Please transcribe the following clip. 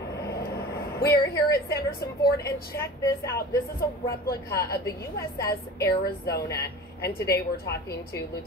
We are here at Sanderson Fort, and check this out. This is a replica of the USS Arizona. And today we're talking to